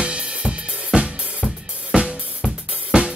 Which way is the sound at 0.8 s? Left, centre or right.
Right.